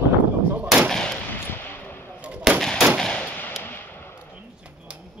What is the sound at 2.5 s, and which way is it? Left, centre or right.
Gunshot, centre.